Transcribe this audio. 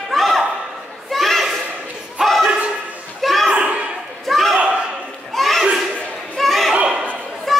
6, 8, 9, 10, 1, 2.